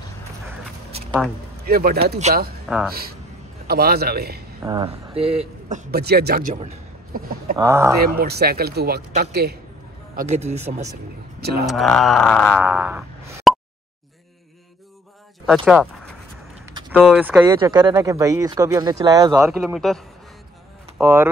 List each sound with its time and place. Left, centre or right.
1.7 s speech: right
4.6 s speech: centre
7.5 s speech: centre
8.2 s speech: right
11.6 s speech: centre
15.4 s speech: centre